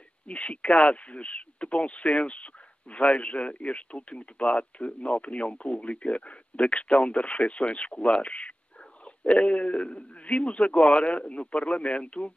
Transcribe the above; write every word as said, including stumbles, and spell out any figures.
eficazes, de bom senso. Veja este último debate na opinião pública da questão das refeições escolares. Eh, vimos agora no Parlamento